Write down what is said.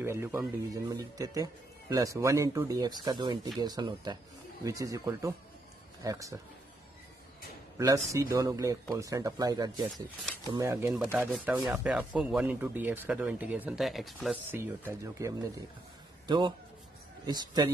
Value को हम division में लिख देते हैं, plus 1 into D x का जो इंटीग्रेशन होता है which is equal to x plus c, दोनों के लिए एक कॉन्स्टेंट अप्लाई कर दिया सी। तो मैं अगेन बता देता हूँ यहाँ पे आपको 1 into D x का जो इंटीग्रेशन था एक्स प्लस सी होता है, जो कि हमने देखा। तो इस तरीके।